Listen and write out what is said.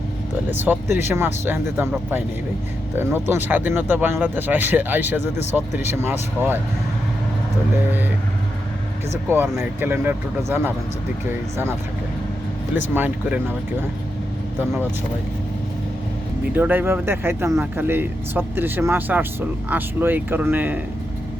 তাহলে 36শে মার্চ এখান থেকে আমরা পাই নাই ভাই। তো নতুন স্বাধীনতা বাংলাদেশ আইসা যদি 36শে মার্চ হয় তাহলে কিছু করার নাই। ক্যালেন্ডার টোটা জানাবেন যদি কেউ জানা থাকে, প্লিজ মাইন্ড করে না কেউ। হ্যাঁ, ধন্যবাদ সবাইকে। ভিডিওটা এইভাবে দেখাইতাম না, খালি 36শে মার্চ আসলো এই কারণে।